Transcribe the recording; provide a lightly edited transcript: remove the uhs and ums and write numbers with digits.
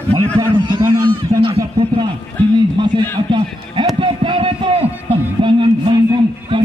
Melebar ke kanan, di sana ada Putra, kini masih ada Edo Barreto, tendangan melengkung dari.